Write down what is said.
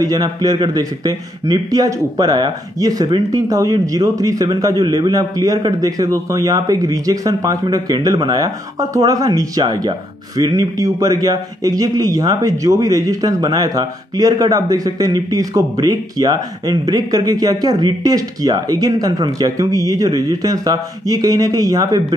Reason आप clear cut देख सकते हैं। निफ्टी आज ऊपर आया, ये 17,037 का जो लेवल है आप क्लियर कट देख सकते हैं दोस्तों। यहाँ पे एक रिजेक्शन 5 मिनट का कैंडल बनाया और थोड़ा सा नीचे आ गया, फिर निफ्टी ऊपर गया। एग्जैक्टली यहाँ पे जो भी रेजिस्टेंस बनाया था क्लियर कट आप देख सकते हैं निफ्टी इसको ब्रेक किया एंड ब्रेक करके क्या किया, रिटेस्ट किया, अगेन कंफर्म किया, क्योंकि ये जो रेजिस्टेंस था ये कहीं ना कहीं यहाँ पे।